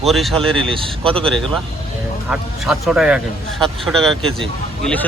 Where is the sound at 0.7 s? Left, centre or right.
Centre.